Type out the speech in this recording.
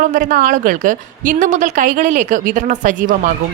വരുന്ന ആളുകൾക്ക് ഇന്നു മുതൽ കൈകളിലേക്ക് വിതരണം സജീവമാകും.